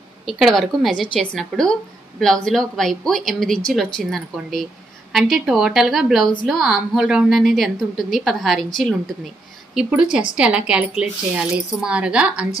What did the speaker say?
ఇక్కడ వరకు మెజర్ చేసినప్పుడు బ్లౌజ్లో ఒకవైపు 8 ఇంచులు వచ్చిందనుకోండి, అంటే టోటల్గా బ్లౌజ్లో arm hole round అనేది ఎంత ఉంటుంది, 16 ఇంచులు ఉంటుంది. ఇప్పుడు చెస్ట్ ఎలా క్యాలిక్యులేట్ చేయాలి, సుమారుగా అంచనా.